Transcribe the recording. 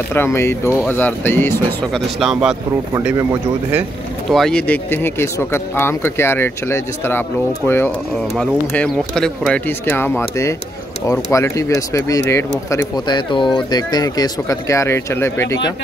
17 मई 2023 इस वक्त इस्लामाबाद फ्रूट मंडी में मौजूद है। तो आइए देखते हैं कि इस वक्त आम का क्या रेट चला है। जिस तरह आप लोगों को मालूम है मुख्तलिफ़ वैरायटीज़ के आम आते हैं और क्वालिटी बेस पे भी रेट मुख्तलिफ होता है। तो देखते हैं कि इस वक्त क्या रेट चल रहा है पेटी का।